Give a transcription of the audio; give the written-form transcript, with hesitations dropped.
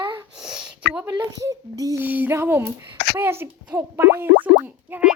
ถือว่าเป็นเรื่องที่ดีนะครับผม86ใบสุ่มยังไง